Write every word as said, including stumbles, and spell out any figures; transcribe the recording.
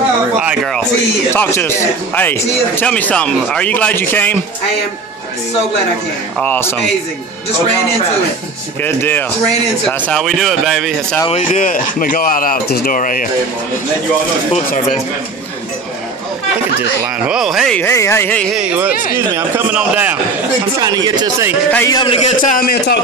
All right, girl. Talk to us. Hey, tell me something. Are you glad you came? I am so glad I came. Awesome. Amazing. Just ran into it. Good deal. Just ran into it. That's how we do it, baby. That's how we do it. I'm gonna go out out this door right here. Oops, sorry, baby. Look at this line. Whoa, hey, hey, hey, hey, hey. Well, excuse me. I'm coming on down. I'm trying to get this thing. Hey, you having a good time, man? Talk.